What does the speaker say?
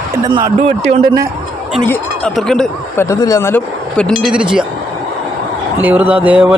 എന്റെ നടു വെട്ടിക്കൊണ്ട് തന്നെ എനിക്ക് അത്രക്കണ്ട് പറ്റത്തില്ല, എന്നാലും പറ്റുന്ന രീതിയിൽ ചെയ്യാം. ലിവർ ഇതാ അതേപോലെ.